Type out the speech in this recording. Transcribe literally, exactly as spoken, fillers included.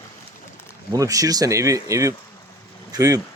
Bunu pişirirsen evi evi köyü.